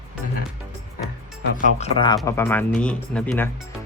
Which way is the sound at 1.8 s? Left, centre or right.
Centre.